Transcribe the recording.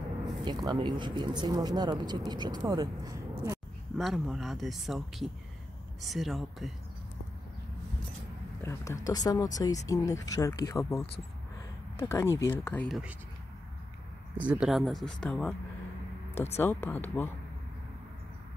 Jak mamy już więcej, można robić jakieś przetwory. Marmolady, soki, syropy. Prawda? To samo co i z innych wszelkich owoców. Taka niewielka ilość zebrana została. To co opadło.